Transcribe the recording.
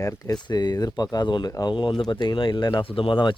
Case எதிர்பார்க்காத ஒன்று. அவங்களும் வந்து பார்த்தீங்கன்னா இல்லை நான் சுத்தமாக தான்.